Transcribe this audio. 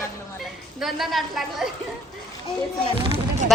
दोनदा नाट लागलं.